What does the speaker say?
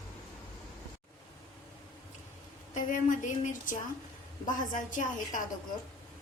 तव्यामध्ये मिरच्या भाजायच्या आहेत अगोदर.